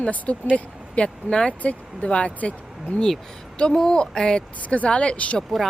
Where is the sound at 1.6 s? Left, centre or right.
Left.